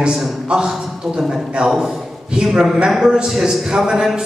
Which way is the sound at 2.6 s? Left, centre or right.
Centre.